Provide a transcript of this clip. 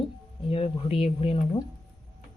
এইভাবে ঘুরিয়ে ঘুরিয়ে নেবো।